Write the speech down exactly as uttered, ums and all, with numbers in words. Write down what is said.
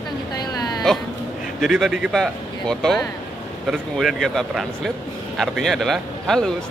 Di Thailand. Oh, jadi tadi kita foto, terus kemudian kita translate, artinya adalah halo.